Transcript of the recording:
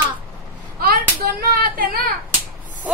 और दोनों हाथ है ना।